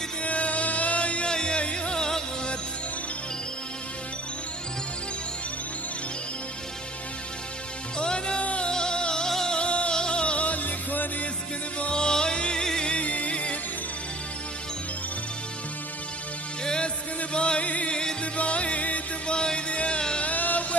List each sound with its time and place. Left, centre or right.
0.2 s music: left
8.0 s music: centre; by 11.2 s left
11.8 s music: centre
16.6 s music: centre
19.3 s a sound: centre